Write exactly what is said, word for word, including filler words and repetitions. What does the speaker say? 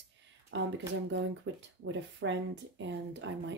um, because I'm going with, with a friend and I might